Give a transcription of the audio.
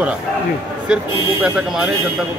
रहा, सिर्फ वो पैसा कमा रहे हैं, जनता को।